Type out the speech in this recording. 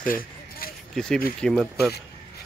से किसी भी कीमत पर।